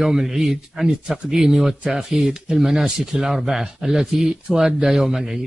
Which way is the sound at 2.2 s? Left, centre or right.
Right.